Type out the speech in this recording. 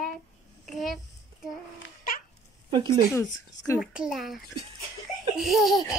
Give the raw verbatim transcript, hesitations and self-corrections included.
Maak je leuk. Goed, is goed. Klaar.